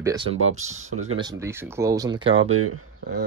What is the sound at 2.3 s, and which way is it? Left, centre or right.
Speech, right.